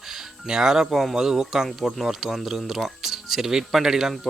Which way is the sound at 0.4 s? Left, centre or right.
Centre.